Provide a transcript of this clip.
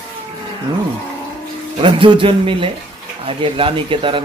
ওরা দুজন মিলে আগে রানীকে তারা।